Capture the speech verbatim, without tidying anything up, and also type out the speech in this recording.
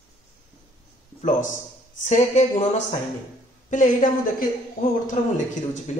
Plus Sheikh ଏ ଗୁଣନ sign ଏ। ପିଲେ, ଏଇଟା ମୁଁ ଦେଖି ଓ ଗୋଟେ ଥର ମୁଁ ଲେଖିଦେଉଛି ପିଲେ।